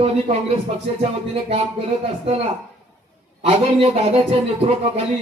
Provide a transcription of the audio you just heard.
राष्ट्रवादी काँग्रेस पक्षाच्या वतीने काम करत असताना आदरणीय दादाच्या नेतृत्वाखाली.